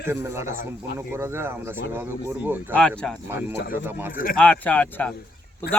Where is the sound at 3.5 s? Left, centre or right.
Left.